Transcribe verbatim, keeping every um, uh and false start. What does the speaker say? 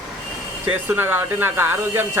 చేస్తున్నా కాబట్టి నాకు ఆరోగ్యం.